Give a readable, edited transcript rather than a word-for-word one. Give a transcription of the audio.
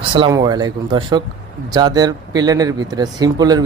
আসসালামু আলাইকুম দর্শক, যাদের প্লেনের ভিতরে সিম্পলের।